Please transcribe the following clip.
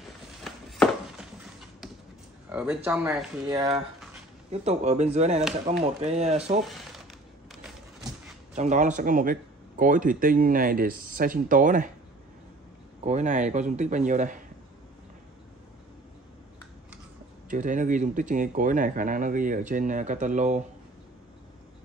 Ở bên trong này thì tiếp tục ở bên dưới này nó sẽ có một cái xốp. Trong đó nó sẽ có một cái cối thủy tinh này để xay sinh tố này. Cối này có dung tích bao nhiêu đây? Chưa thấy nó ghi dung tích trên cái cối này, khả năng nó ghi ở trên catalog.